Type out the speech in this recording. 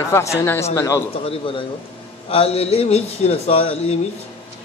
الفحص هنا اسم العضو. تقريبا أيوه. ال image هنا، ال image.